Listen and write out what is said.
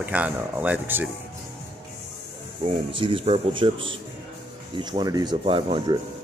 Tropicana, Atlantic City. Boom. You see these purple chips? Each one of these are 500.